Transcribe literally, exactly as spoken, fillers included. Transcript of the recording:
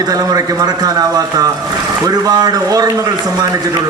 തലമുറയ്ക്ക് മറക്കാനാവാത്ത ഒരുപാട് ഓർമ്മകൾ സമ്മാനിച്ചിട്ടുള്ള.